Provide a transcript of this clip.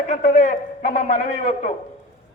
ಅಂತಕ್ಕಂಥದ್ದೇ ನಮ್ಮ ಮನವಿ ಇವತ್ತು.